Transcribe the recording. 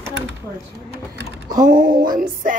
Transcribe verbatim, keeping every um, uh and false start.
Oh, I'm sad.